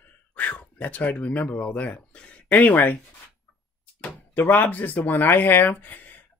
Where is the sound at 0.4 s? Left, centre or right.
Left.